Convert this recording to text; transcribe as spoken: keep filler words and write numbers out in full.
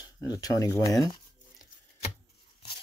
There's a Tony Gwynn.